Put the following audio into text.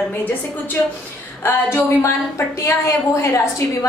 में। जैसे कुछ जो विमान पट्टियां हैं वो है राष्ट्रीय विमान।